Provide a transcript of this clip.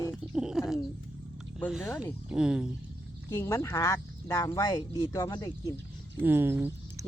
อันเบิ่งเด้อนี่ กิ่งมันหักดามไว้ดีตัวมันได้กิน อืม